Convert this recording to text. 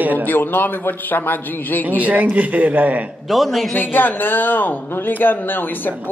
Não deu nome, vou te chamar de engenheira. Engenheira, é. Dona Não liga não, não liga não. Isso é